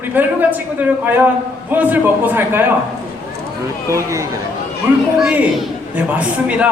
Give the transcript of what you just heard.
우리 벨루가 친구들은 과연 무엇을 먹고 살까요? 물고기. 물고기. 네, 맞습니다.